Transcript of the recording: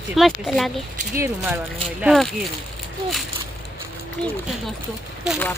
મસ્ત લાગે. ગેરું મારવાનું હોય, લાલ ગેરું. એવું છે દોસ્તો. તો.